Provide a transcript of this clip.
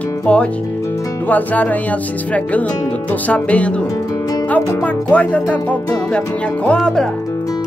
Pode? Duas aranhas se esfregando, eu tô sabendo. Alguma coisa tá faltando, é a minha cobra.